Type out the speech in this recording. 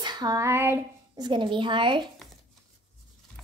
Hard. It's gonna be hard.